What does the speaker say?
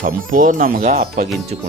సంపూర్ణముగా అప్పగించుకుంటారు.